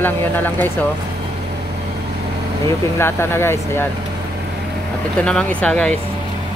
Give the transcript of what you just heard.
Lang yun na lang guys, oh. Niyuping lata na guys, ayan. At ito namang isa guys.